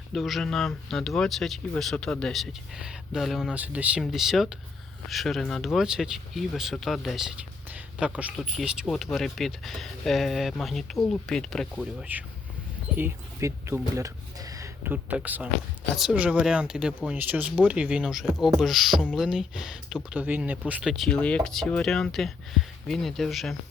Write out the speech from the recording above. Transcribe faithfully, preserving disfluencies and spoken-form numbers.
Довжина на двадцять і висота десять. Далі у нас іде сімдесят, ширина двадцять і висота десять. Також тут є отвори під е, магнітолу, під прикурювач і під тумблер. Тут так само. А це вже варіант іде повністю в зборі, він вже обезшумлений, тобто він не пустотілий, як ці варіанти. Він іде вже.